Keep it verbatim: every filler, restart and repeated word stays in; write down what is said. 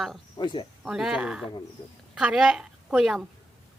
হইছে। অনে কারে কইয়াম।